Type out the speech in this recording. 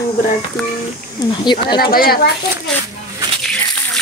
Berarti. Nah, yuk kita bayar.